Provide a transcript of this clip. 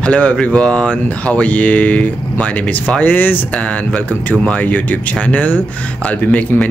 Hello everyone, how are you? My name is Faiz and welcome to my YouTube channel. I'll be making many